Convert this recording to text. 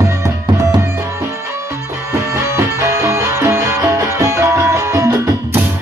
(no speech)